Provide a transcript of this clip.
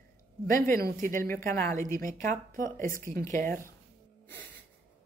Benvenuti nel mio canale di make up e skincare.